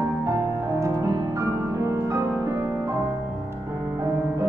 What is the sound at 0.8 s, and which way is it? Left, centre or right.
Music, right.